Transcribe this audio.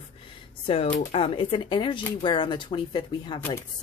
So it's an energy where on the 25th we have like